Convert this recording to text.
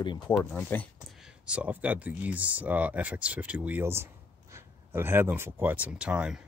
Pretty important, aren't they? So I've got these FX50 wheels. I've had them for quite some time.